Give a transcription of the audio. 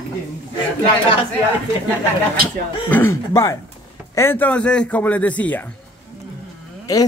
Vaya. Entonces, como les decía,